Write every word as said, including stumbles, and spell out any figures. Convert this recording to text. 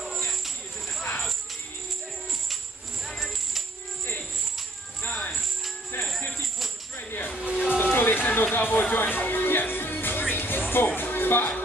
Yes, he is in the house, baby. Six, seven, eight, nine, ten, fifteen push-ups right here. Let's really extend those elbow joints. Yes. Three, four, five.